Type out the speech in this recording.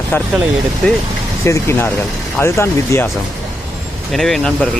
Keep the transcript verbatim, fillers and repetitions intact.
கற்களை எடுத்து செதுக்கினார்கள். அதுதான் வித்தியாசம். எனவே நண்பர்கள்.